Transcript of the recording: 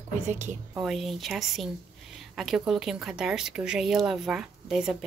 Coisa aqui. Ó, gente, assim. Aqui eu coloquei um cadarço que eu já ia lavar da Isabela.